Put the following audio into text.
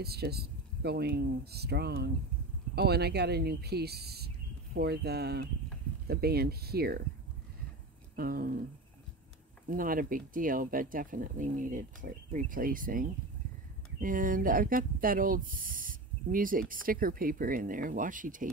It's just going strong. Oh, and I got a new piece for the band here. Not a big deal, but definitely needed replacing. And I've got that old music sticker paper in there, washi tape.